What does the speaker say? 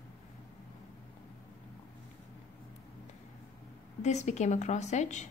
This became a cross edge.